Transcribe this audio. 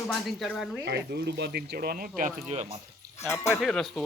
બાંધીને ચડવાનું એ. આ દોરડું બાંધીને ચડવાનું, ત્યાંથી જવાય માથે. આ રસ્તો.